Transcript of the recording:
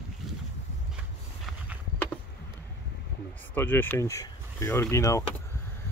110, czyli oryginał.